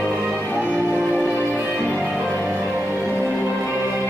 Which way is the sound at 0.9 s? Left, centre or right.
Centre.